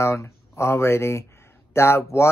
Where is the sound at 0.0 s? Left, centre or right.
Left.